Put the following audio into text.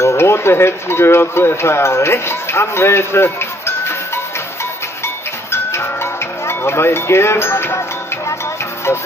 Rote Hemden gehören zu FHR Rechtsanwälte. Haben wir in Gelb das